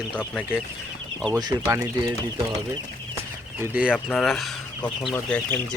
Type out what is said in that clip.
কিন্তু আপনাকে অবশ্যই পানি দিয়ে দিতে হবে। যদি আপনারা কখনো দেখেন যে।